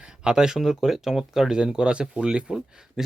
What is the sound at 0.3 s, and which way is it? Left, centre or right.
Speech, centre.